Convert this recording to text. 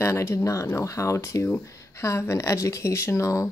Then I did not know how to have an educational.